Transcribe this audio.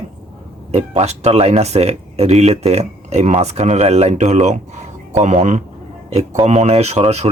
এই পাঁচটা লাইন আছে রিলেতে, এই মাঝখানের লাইনটা হলো কমন। এই কমনে সরাসরি।